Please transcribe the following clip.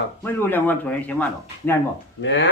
ไม่รู้เรื่องว่าตัวไหนสิมาหรอกแน่นบ่ แม่